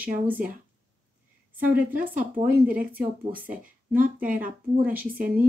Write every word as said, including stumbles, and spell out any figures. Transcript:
Și auzea. S-au retras apoi în direcții opuse. Noaptea era pură și senină.